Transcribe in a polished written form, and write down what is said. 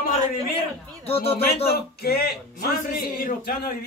Vamos a revivir momentos que Manri y Roxana vivieron.